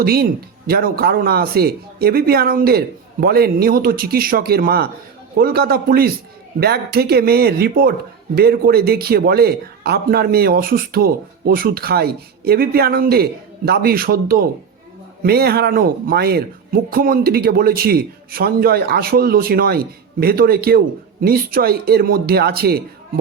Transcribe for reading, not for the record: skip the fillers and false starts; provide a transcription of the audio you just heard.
দিন যেন কারো না আসে। এবিপি আনন্দের বলেন নিহত চিকিৎসকের মা। কলকাতা পুলিশ ব্যাগ থেকে মেয়ের রিপোর্ট বের করে দেখিয়ে বলে, আপনার মেয়ে অসুস্থ, ওষুধ খায়। এবিপি আনন্দে দাবি সদ্য মেয়ে হারানো মায়ের। মুখ্যমন্ত্রীকে বলেছি, সঞ্জয় আসল দোষী নয়, ভেতরে কেউ নিশ্চয় এর মধ্যে আছে।